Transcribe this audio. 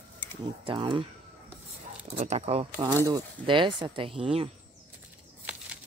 Então, eu vou estar colocando dessa terrinha.